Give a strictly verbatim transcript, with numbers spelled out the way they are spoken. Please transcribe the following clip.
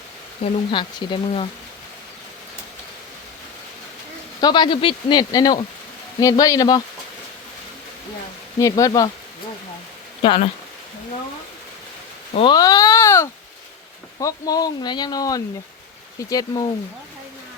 เดี๋ยวลุงหักฉีได้เมื่อ ต่อไปคือปิดเน็ตไอ้หนูเน็ตเบิร์ดอีกแล้วบ่ เน็ตเบิร์ดบ่ เจ้านะ โอ้ หกโมงแล้วยังนอนอยู่ที่เจ็ดโมง